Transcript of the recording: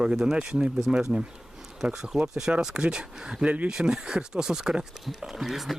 Донеччини безмежні. Так що, хлопці, ще раз скажіть для Львівщини: Христос воскрес.